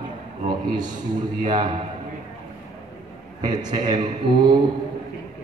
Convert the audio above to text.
Rois Syuriah PCNU.